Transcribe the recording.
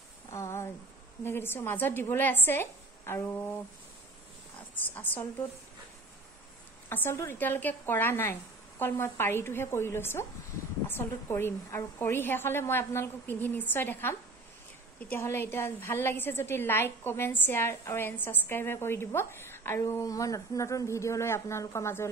এনেকৈ দিছোঁ, মাজত দিবলৈ আছে। আৰু আচলটোত এতিয়ালৈকে কৰা নাই, অকল মই পাৰিটোহে কৰি লৈছোঁ। আচলটোত কৰিম আৰু কৰি শেষ হ'লে মই আপোনালোকক পিন্ধি নিশ্চয় দেখাম। তেতিয়াহ'লে এতিয়া ভাল লাগিছে যদি like, comment, share আৰু এণ্ড ছাবস্ক্ৰাইব কৰি দিব। আৰু মই নতুন নতুন ভিডিঅ' লৈ আপোনালোকৰ মাজলৈ।